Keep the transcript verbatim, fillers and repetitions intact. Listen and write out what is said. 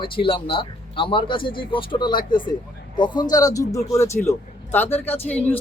ছিলাম না, আমার কাছে যে কষ্টটা লাগতেছে, তখন যারা যুদ্ধ করেছিল তাদের কাছে এই নিউজ।